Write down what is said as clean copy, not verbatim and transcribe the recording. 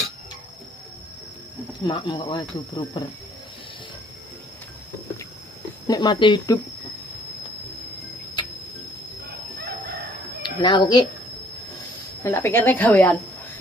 Mak kok wae diuber-uber. Nikmati hidup. Nah, aku ki tak pikirne gawean.